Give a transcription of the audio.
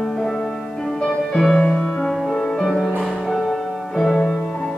(no speech)